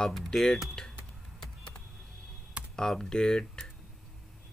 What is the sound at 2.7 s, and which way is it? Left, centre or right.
Speech, centre.